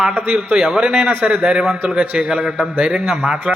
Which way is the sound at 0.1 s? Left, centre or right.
Right.